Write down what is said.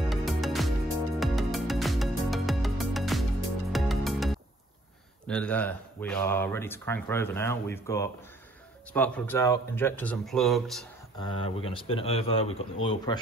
Nearly there. We are ready to crank her over now. We've got spark plugs out, injectors unplugged. We're going to spin it over. We've got the oil pressure.